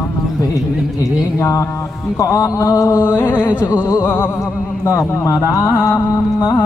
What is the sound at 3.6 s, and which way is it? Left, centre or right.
Music, left.